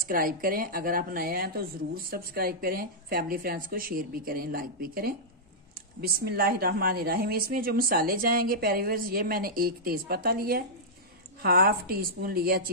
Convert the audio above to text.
Subscribe करें। अगर आप नए हैं तो ज़रूर सब्सक्राइब करें, फैमिली फ्रेंड्स को शेयर भी करें, लाइक भी करें। बिस्मिल्लाहिर्रहमानिर्रहीम। इसमें जो मसाले जाएंगे प्यारे व्यूअर्स, ये मैंने एक तेज़पत्ता लिया है, हाफ टी स्पून लिया।